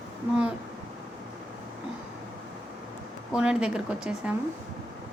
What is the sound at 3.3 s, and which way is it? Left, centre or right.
Speech, centre.